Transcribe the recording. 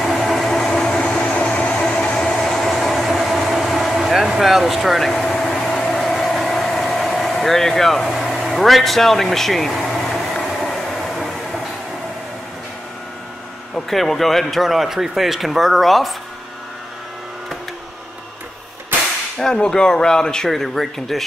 And paddles turning. There you go. Great sounding machine. Okay, we'll go ahead and turn our three-phase converter off. And we'll go around and show you the rig condition.